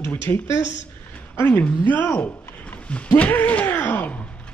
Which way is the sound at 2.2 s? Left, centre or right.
Left.